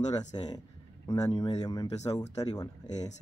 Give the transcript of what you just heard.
Hace un año y medio me empezó a gustar y bueno,